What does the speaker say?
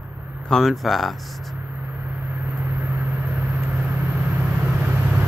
Coming fast.